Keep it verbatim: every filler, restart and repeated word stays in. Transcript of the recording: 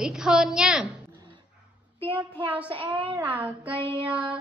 Ích hơn nha. Tiếp theo sẽ là cây.